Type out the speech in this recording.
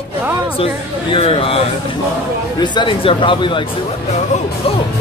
So Oh, okay. Your settings are probably like, oh, oh.